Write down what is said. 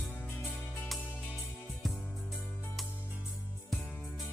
(no speech)